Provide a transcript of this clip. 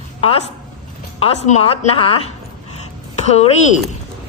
ออสมอสนะคะ เพอร์รี่